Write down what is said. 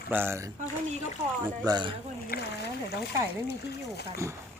ปลา เอาแค่นี้ก็พอนะ ปลา เยอะกว่านี้นะ เดี๋ยวน้องไก่ไม่มีที่อยู่กัน